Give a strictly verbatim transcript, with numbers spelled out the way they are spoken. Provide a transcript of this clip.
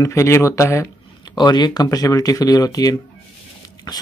Failure होता है और ये कंप्रेसिबिलिटी फेलियर होती है।